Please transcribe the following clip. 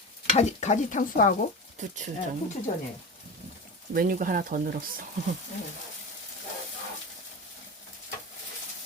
가지 탕수하고 부추전. 부추전이에요. 메뉴가 하나 더 늘었어.